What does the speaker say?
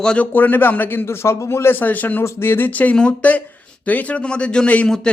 যোগাযোগ করে নেবে। আমরা কিন্তু স্বল্প মূল্যে সাজেশন নোটস দিয়ে দিচ্ছি এই মুহূর্তে। তো এই ছিল তোমাদের জন্য এই মুহূর্তে।